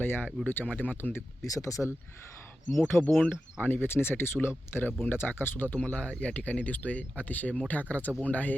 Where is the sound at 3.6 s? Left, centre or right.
Left.